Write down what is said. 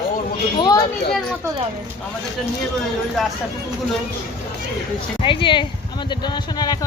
ও নিজের মতো যাবে। আমাদেরটা নিয়ে ওই রাস্তা কুকুরগুলো। এই যে আমাদের ডোনাশোনার এখন।